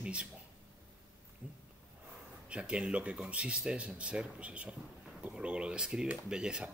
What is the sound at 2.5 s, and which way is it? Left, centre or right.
Speech, centre.